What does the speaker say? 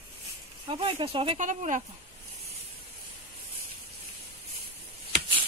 Olha aí, pessoal, vê cada buraco.